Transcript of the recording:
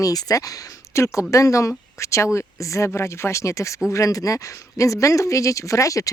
Miejsce, tylko będą chciały zebrać właśnie te współrzędne, więc będą wiedzieć w razie czego.